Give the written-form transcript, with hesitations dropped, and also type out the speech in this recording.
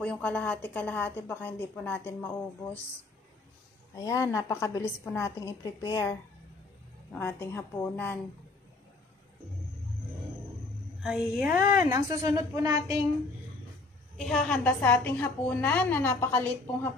Po yung kalahati-kalahati, baka hindi po natin maubos. Ayan, napakabilis po nating i-prepare yung ating hapunan. Ayan, ang susunod po nating ihahanda sa ating hapunan na napakaliit pong hapunan.